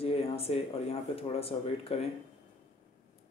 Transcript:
यहाँ से और यहाँ पे थोड़ा सा वेट करें।